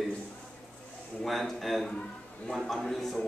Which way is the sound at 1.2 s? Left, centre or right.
Centre.